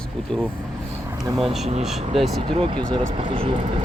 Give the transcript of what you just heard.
Скутеру не менше ніж 10 років. Зараз покажу.